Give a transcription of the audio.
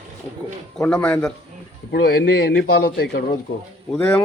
కొండ మహేందర్. ఇప్పుడు ఎన్ని పాలు వస్తాయి ఇక్కడ రోజుకు? ఉదయం.